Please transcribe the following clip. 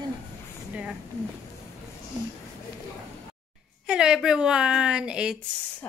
There. Hello everyone, it's